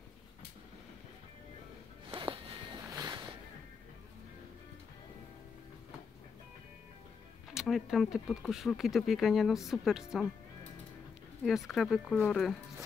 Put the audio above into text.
Oj, tam te podkoszulki do biegania, no super są. Jaskrawe kolory.